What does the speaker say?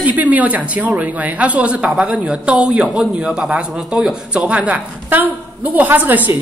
这题并没有讲前后逻辑关系，他说的是爸爸跟女儿都有，或女儿爸爸什么都有，怎么判断？如果他是个显。